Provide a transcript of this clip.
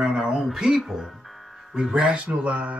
Around our own people, we rationalize.